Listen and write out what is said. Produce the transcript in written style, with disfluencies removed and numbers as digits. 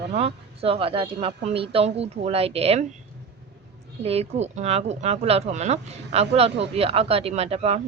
နော်ဆိုတော့ကဒီမှာဖမီ3ခုထိုးလိုက်တယ်၄ခု၅ခု၅ခုလောက်ထိုးမယ်နော်၅ခုလောက်ထိုးပြီးတော့အောက်ကဒီမှာတစ်ပေါင်း။